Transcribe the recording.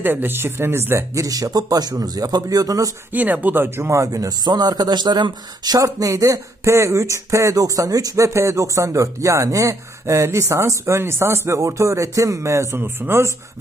E-Devlet şifrenizle giriş yapıp başvurunuzu yapabiliyordunuz. Yine bu da Cuma günü son arkadaşlarım. Şart neydi? P3, P93 ve P94, yani lisans, ön lisans ve orta öğretim mezunusunuz.